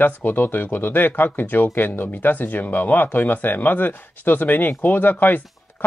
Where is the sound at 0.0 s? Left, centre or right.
Left.